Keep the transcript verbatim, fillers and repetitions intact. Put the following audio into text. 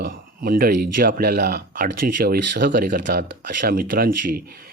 मंडळी जे आपल्याला अडचणीच्या वेळी सहकार्य करतात, अशा मित्रांची.